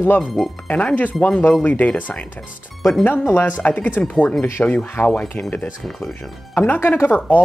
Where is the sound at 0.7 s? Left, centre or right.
Left.